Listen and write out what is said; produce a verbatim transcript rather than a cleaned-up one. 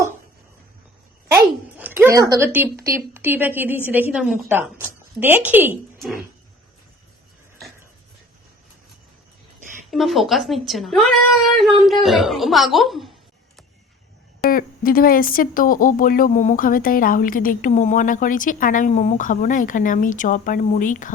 এই। তোকে টিপ টিপ টিপ এঁকিয়ে দিয়েছি, দেখি তোর মুখটা দেখি। ইমা ফোকাস নিচ্ছে না। ও মা গো। দিদিভাই এসছে তো ও বললো মোমো খাবে, তাই রাহুলকে দিয়ে একটু মোমো আনা করেছি। আর আমি মোমো খাবো না, এখানে আমি চপ আর মুড়িই খাবো।